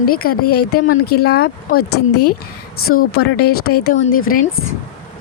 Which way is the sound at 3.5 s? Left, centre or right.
Left.